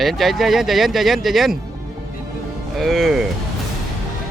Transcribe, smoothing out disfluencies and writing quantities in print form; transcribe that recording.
ใจเย็นใจเย็นใจเย็นใจเย็นใจเย็น เออ